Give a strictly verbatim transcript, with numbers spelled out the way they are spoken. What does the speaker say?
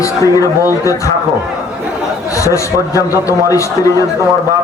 স্ত্রীর বলতে থাকো, শেষ পর্যন্ত তোমার স্ত্রী যদি তোমার বাপ।